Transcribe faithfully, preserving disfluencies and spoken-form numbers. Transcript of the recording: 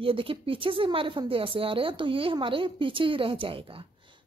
ये देखिए पीछे से हमारे फंदे ऐसे आ रहे हैं तो ये हमारे पीछे ही रह जाएगा।